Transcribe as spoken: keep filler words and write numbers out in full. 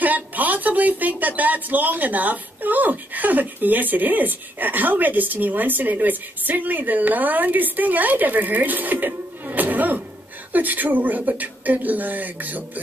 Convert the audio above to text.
Can't possibly think that that's long enough. Oh, yes, it is. Uh, Hal read this to me once, and it was certainly the longest thing I'd ever heard. Oh. It's true, Rabbit. It lags a bit.